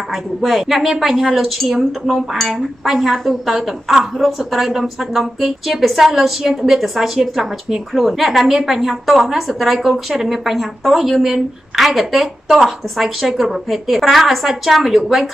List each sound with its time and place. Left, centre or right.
0.1 s a woman's voice: centre